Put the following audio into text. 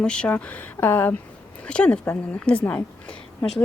що, хоча не впевнена, не знаю. Можливо,